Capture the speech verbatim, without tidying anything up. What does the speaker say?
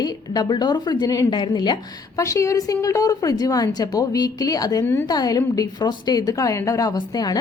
Double door ഫ്രിഡ്ജിന് ഉണ്ടായിരുന്നില്ല. പക്ഷേ ഈ ഒരു single door fridge വാങ്ങിച്ചപ്പോൾ വീക്കിലി അതെന്തായാലും ഡിഫ്രോസ്റ്റ് ചെയ്ത് കളയേണ്ട ഒരു അവസ്ഥയാണ്.